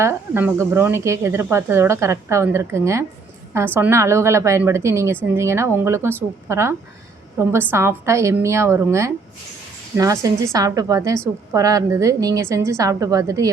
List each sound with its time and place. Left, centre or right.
0.0 s speech: centre